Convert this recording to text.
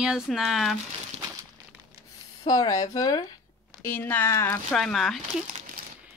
Na Forever e na Primark.